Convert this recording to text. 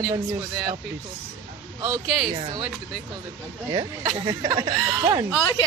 Names for their people. Okay, so what do they call them? Yeah. Fun. Okay.